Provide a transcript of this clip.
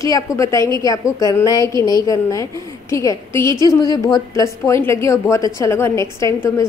आपको बताएंगे कि आपको करना है कि नहीं करना है, ठीक है। तो ये चीज़ मुझे बहुत प्लस पॉइंट लगी और बहुत अच्छा लगा और नेक्स्ट टाइम तो मैं।